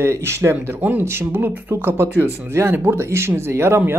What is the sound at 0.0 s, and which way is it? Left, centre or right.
Speech, right.